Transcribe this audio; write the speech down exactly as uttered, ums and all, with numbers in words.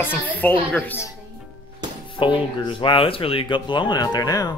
Some Folgers. Folgers. Wow, it's really blowing out there now.